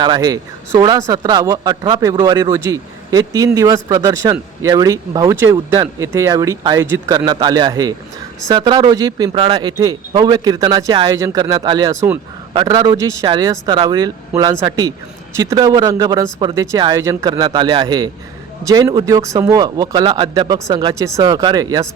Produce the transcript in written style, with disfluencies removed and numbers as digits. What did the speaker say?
आहे. 16, 17 व 18 फेब्रुवारी रोजी हे 3 दिवस प्रदर्शन यावेळी भाऊचे उद्यान येथे यावेळी आयोजित करण्यात आले आहे. 17 रोजी पिंपराळा येथे भव्य कीर्तनाचे आयोजन करण्यात आले असून 18 रोजी शालेय स्तरावरील मुलांसाठी चित्र व रंगभरण स्पर्धेचे आयोजन करण्यात आले आहे. जैन उद्योग समूह व कला अध्यापक संघाचे सहकार्य या.